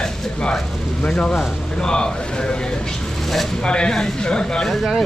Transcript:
100。免落啊。免落啊！来，100两，400块100。